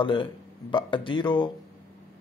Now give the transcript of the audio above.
بعدی رو.